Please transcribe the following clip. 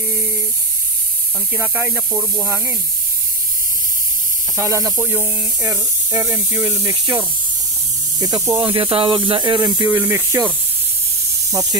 Ang kinakain niya puro buhangin. Sala na po yung air and fuel mixture. Ito po ang tinatawag na air and fuel mixture. Mapsin.